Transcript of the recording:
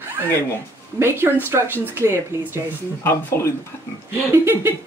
I'm getting one. Make your instructions clear, please, Jason. I'm following the pattern.